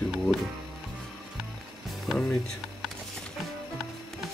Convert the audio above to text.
Воду. Память.